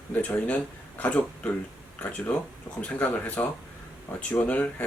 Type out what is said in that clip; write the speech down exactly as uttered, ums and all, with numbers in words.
근데 저희는 가족들까지도 조금 생각을 해서 어, 지원을 해.